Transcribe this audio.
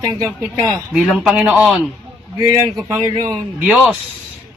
Tanggap kita bilang Panginoon, bilang ko Panginoon, Diyos.